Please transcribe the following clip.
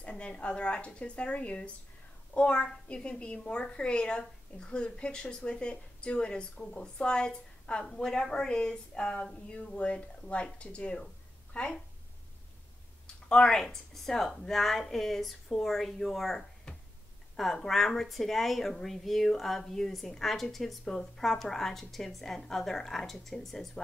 And then other adjectives that are used. Or you can be more creative, include pictures with it, do it as Google Slides, whatever it is you would like to do, okay? All right, so that is for your grammar today, a review of using adjectives, both proper adjectives and other adjectives as well.